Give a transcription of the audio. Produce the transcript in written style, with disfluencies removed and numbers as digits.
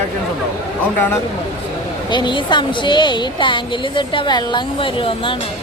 Actions ഉണ്ടാവും. അതുകൊണ്ടാണ്. എനിക്ക് സംശയം, ഈ ടാങ്കിൽ ഇതിട്ട വെള്ളം വരുമെന്നാണ്.